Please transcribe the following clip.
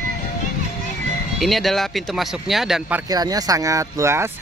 Ini adalah pintu masuknya dan parkirannya sangat luas.